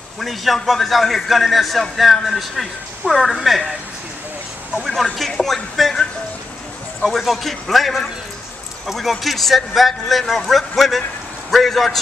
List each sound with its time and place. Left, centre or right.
0.2 s a man's voice: centre
4.8 s a man's voice: centre
7.0 s a man's voice: centre